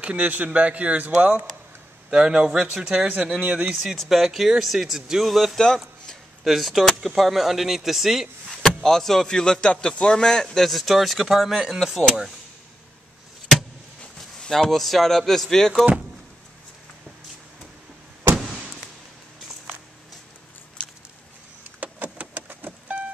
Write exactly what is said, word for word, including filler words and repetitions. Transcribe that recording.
Condition back here as well. There are no rips or tears in any of these seats back here. Seats do lift up. There's a storage compartment underneath the seat. Also, if you lift up the floor mat, there's a storage compartment in the floor. Now we'll start up this vehicle.